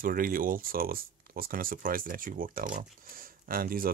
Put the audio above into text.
Were really old, so I was kind of surprised they actually worked that well. And these are